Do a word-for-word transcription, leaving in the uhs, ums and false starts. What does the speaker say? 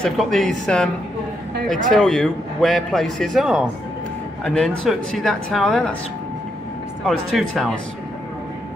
They've got these, um, they tell you where places are. And then, so see that tower there? That's, oh, it's two towers.